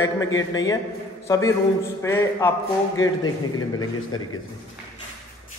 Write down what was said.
Back में gate नहीं है, सभी रूम्स पे आपको गेट देखने के लिए मिलेंगे इस तरीके से।